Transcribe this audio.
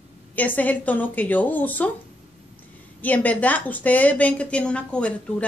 Ese es el tono que yo uso. Y en verdad ustedes ven que tiene una cobertura.